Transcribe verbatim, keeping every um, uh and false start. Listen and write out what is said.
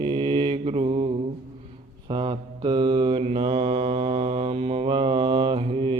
Waheguru Satnam Waheguru.